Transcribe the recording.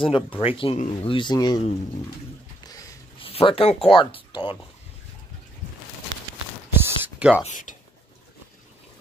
End up breaking, losing in frickin' quartz, dog. Scuffed.